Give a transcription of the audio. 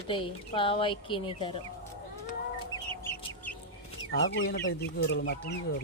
പാവായിക്കിനി കയറും. ആ കുഴിനെ ഇതിൽ കയറുള്ളൂ, മറ്റൊന്നും കയറില്ല.